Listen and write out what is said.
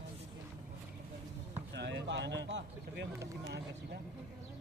Sayang sana. Sabihan mo kasi maaga sila.